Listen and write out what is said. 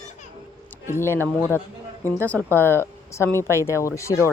ಇಲ್ಲೇ ನಮ್ಮೂರಿಂದ ಸ್ವಲ್ಪ ಸಮೀಪ ಇದೆ ಅವರು ಶಿರೋಳ.